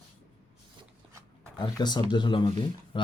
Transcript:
আরেকটা সাবজেক্ট হলো আমাদের।